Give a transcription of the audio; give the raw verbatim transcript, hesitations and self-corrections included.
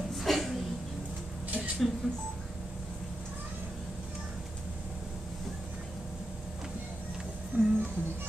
Mm-hmm.